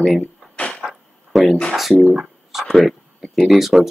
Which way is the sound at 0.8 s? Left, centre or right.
Centre.